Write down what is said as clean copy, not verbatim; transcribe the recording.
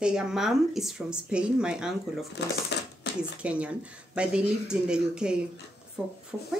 Their mom is from Spain. My uncle, of course, is Kenyan, but they lived in the UK for quite